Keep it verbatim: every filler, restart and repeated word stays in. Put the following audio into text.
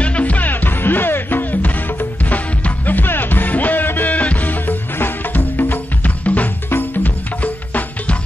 And the family. Yeah. The family. Wait a minute.